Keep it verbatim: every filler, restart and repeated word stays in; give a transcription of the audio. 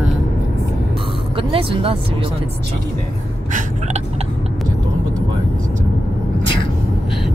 끝내준다, 집 옆에 진짜. 지리네. 이제 또 한 번 더 가야 돼 진짜.